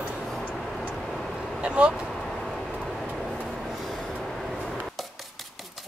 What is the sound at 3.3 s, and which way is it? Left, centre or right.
Vehicle, centre.